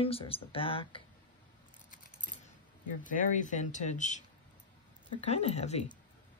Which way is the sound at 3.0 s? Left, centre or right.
Left.